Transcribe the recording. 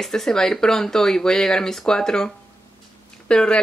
Este se va a ir pronto y voy a llegar a mis 4. Pero